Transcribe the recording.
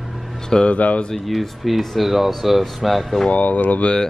So that was a used piece. It also smacked the wall a little bit.